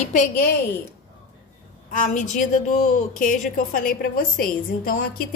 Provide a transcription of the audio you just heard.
E peguei a medida do queijo que eu falei pra vocês. Então, aqui